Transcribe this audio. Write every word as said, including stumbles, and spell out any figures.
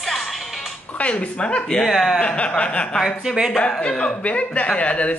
Kok kayak lebih semangat ya? Iya, vibes-nya beda. Vibes-nya kok beda ya dari.